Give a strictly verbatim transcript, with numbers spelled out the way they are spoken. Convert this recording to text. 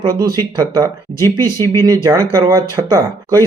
પ્રદૂષિત થતા જીપીસીબીને જાણ કરવા છતાં કઈ.